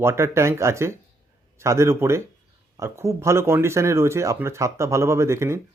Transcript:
Water tank আছে ছাদের উপরে, আর খুব ভালো কন্ডিশনে রয়েছে। আপনার ছাদটা ভালোভাবে দেখে নিন।